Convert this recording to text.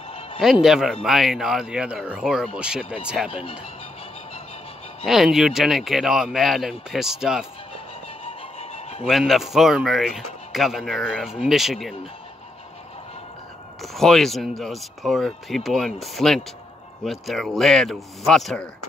And never mind all the other horrible shit that's happened. And you didn't get all mad and pissed off when the former governor of Michigan poisoned those poor people in Flint with their lead water.